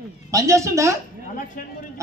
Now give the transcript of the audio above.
పనిచేస్తుందా?